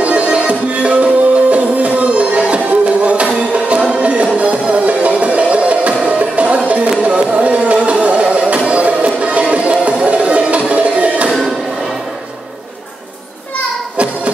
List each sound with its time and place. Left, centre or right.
0.0 s music: right